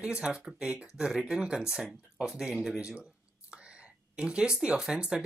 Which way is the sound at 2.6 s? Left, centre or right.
Centre.